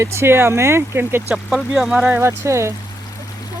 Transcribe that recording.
છે અમે, કેમ કે ચપ્પલ બી અમારા એવા છે.